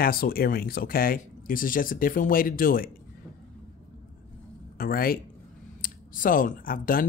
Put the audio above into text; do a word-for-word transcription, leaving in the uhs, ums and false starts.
Tassel earrings, okay? This is just a different way to do it. All right. So I've done